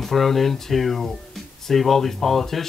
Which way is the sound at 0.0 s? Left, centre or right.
Centre.